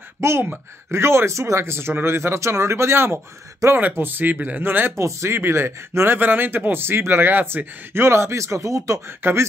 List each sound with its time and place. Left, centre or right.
0.4 s speech: right
3.6 s speech: right
4.0 s speech: right
4.9 s speech: right
5.4 s speech: right
9.2 s speech: right